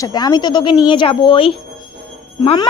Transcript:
সাথে আমি তো তোকে নিয়ে যাবোই। মাম্মা।